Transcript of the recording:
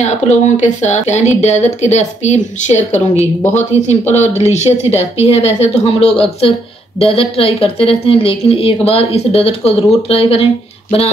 आप लोगों के साथ कैंडी डेजर्ट की रेसिपी शेयर करूंगी। बहुत ही सिंपल और डिलीशियस ही रेसिपी है। वैसे तो हम लोग अक्सर डेजर्ट ट्राई करते रहते हैं, लेकिन एक बार इस डेजर्ट को ज़रूर ट्राई करें। बना।